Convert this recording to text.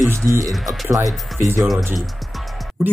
PhD in Applied Physiology. Who do